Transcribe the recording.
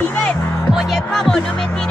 Nivel. Oye, pavo, no me tires.